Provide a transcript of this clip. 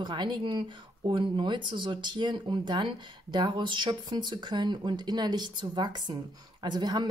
Reinigen und neu zu sortieren, um dann daraus schöpfen zu können und innerlich zu wachsen. Also wir haben